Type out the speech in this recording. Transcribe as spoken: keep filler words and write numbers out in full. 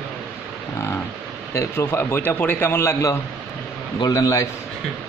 হ্যাঁ, বইটা পড়ে কেমন লাগলো? Golden life.